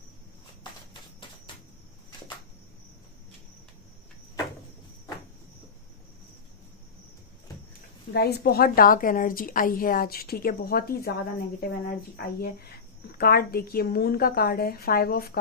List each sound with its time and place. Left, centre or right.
8.1 s a woman's voice: left